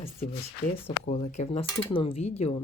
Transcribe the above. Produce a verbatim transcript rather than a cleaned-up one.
Ластівочки, соколики. В наступному відео.